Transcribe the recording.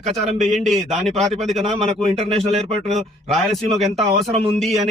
లెక్కాచారం వేయండి. దాని ప్రాతిపదికన మనకు ఇంటర్నేషనల్ ఎయిర్పోర్ట్ రాయలసీమకు ఎంత అవసరం ఉంది అని.